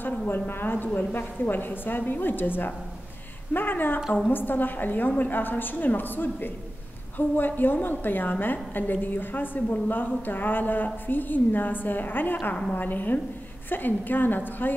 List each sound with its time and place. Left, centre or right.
0.3 s a woman's voice: left